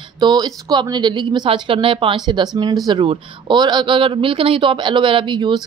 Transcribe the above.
तो इसको आपने डेली की मसाज करना है 5 से 10 मिनट ज़रूर। और अगर मिल्क नहीं तो आप एलोवेरा भी यूज़।